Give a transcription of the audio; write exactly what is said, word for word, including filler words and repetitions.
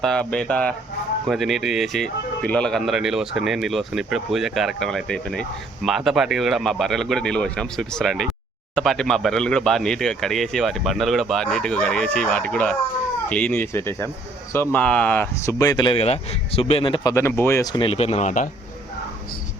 బయట కొంచెం నీట్గా చేసి పిల్లలకు అందరూ నీళ్ళు పోసుకొని, నేను నీళ్ళు పోసుకొని ఇప్పుడే పూజ కార్యక్రమాలు అయితే అయిపోయినాయి. మాతో పాటు కూడా మా బర్రెలకు కూడా నీళ్ళు పోసినాం, చూపిస్తారండి. మాతో పాటు మా బర్రెలు కూడా బాగా నీట్గా కడిగేసి, వాటి బండలు కూడా బాగా నీట్గా కడిగేసి, వాటికి కూడా క్లీన్ చేసి పెట్టేశాం. సో మా సుబ్బు అయితే లేదు కదా, సుబ్బు ఏంటంటే పొద్దున్నే బువ్వ చేసుకుని వెళ్ళిపోయింది అనమాట.